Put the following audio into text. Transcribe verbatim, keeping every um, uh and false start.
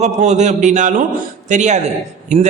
போகுது அப்படின்னாலும் தெரியாது. இந்த.